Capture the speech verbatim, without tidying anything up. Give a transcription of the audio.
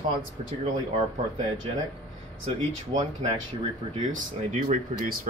Pods particularly are parthenogenic, so each one can actually reproduce, and they do reproduce.